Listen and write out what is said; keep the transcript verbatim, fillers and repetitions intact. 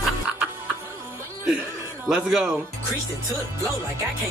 Let's go. Christian to the flow like I can't.